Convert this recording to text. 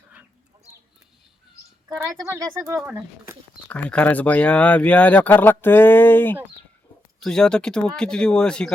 करायचं म्हणलं सगळं होणार. काय करायचं बाया, व्याया कर लागतंय. तुझ्या तर किती किती दिवस ही.